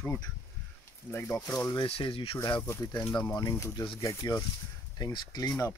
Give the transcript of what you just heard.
Fruit. Like doctor always says, you should have papita in the morning to just get your things clean up.